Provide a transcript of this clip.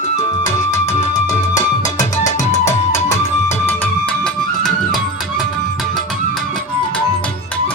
(no speech)